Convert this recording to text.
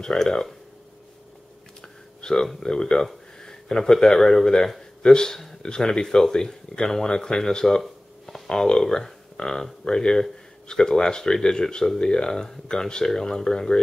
Right out. So there we go. Gonna put that right over there. This is gonna be filthy. You're gonna want to clean this up all over. Right here, it's got the last three digits of the gun serial number engraved.